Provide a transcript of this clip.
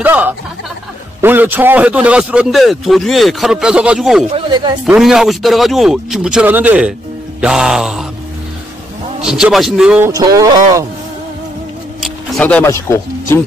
오늘 청어회도 내가 쓸었는데 도중에 칼을 뺏어가지고 본인이 하고 싶다 그래가지고 지금 묻혀놨는데, 야, 진짜 맛있네요. 청어가 상당히 맛있고 지금.